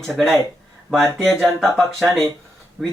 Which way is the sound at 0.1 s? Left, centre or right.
Centre.